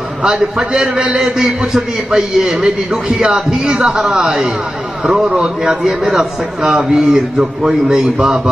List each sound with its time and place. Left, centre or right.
0.2 s a man's voice: centre
5.9 s a man's voice: centre